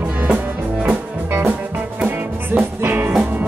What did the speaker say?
6 days.